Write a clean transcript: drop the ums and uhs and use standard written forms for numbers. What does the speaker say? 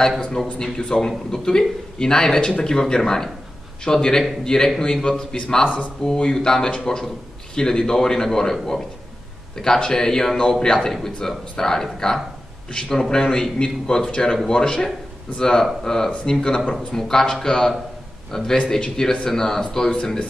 Сайтове с много снимки, особено продуктови, и най-вече такива в Германия. Защото директно идват писма с по и оттам вече почват от хиляди долари нагоре глобите. Така че имам много приятели, които са пострадали така. Включително, примерно, и Митко, който вчера говореше за снимка на прахосмукачка 240 на 180.